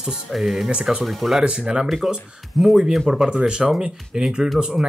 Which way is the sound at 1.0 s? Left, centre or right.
Centre.